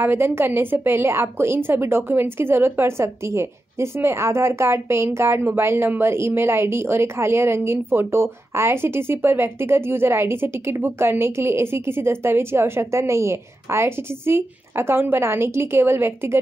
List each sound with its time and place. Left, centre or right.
0.0 s speech: right